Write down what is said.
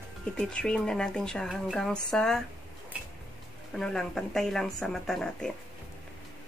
Iti-trim na natin siya hanggang sa, ano lang, pantay lang sa mata natin.